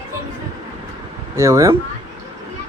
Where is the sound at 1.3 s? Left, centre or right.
Centre.